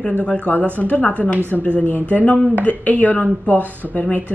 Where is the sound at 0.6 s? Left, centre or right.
Right.